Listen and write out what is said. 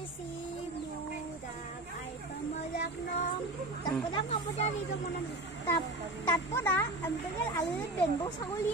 Tatpoda, émpigel alí benbo sagoli.